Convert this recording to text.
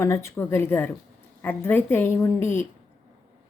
మొనర్చుకోగలిగారు. అద్వైతి అయి ఉండి.